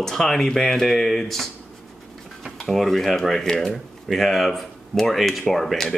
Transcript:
Tiny Band-Aids. And what do we have right here? We have more HBAR Band-Aids.